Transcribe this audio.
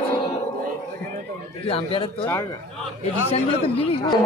তুই আম্পায়ারের তো এই ডিসিশনগুলো তো নিবি।